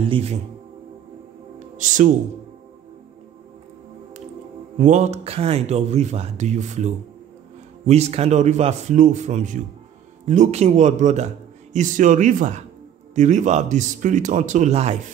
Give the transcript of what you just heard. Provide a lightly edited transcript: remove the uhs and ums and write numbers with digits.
Living. So, what kind of river do you flow? Which kind of river flow from you? Look inward, brother. Is your river the river of the Spirit unto life?